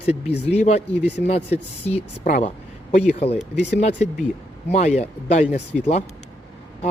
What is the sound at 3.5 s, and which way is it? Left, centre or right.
Speech, left.